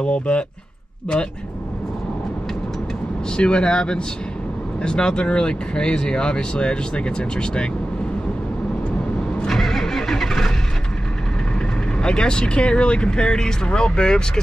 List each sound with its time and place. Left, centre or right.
0.0 s speech: left
3.3 s speech: left
9.5 s vehicle: centre
12.0 s speech: left